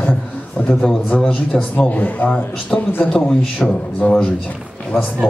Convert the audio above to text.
Вот это вот заложить основы. А что вы готовы еще заложить в основу?